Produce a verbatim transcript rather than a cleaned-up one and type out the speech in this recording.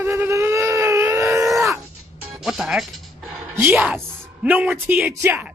What the heck? Yes! No more T H S!